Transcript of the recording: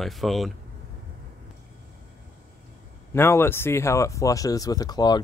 My phone. Now let's see how it flushes with a clogged